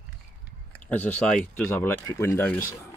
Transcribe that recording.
As I say, it does have electric windows.